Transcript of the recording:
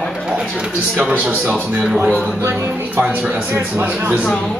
And sort of discovers herself in the underworld and then finds her essence and is risen.